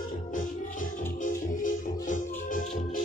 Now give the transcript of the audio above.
(no speech)